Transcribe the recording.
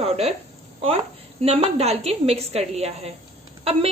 Powder और नमक डाल के मिक्स कर लिया है। अब मैं